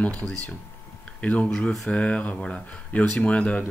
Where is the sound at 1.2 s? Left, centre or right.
Left.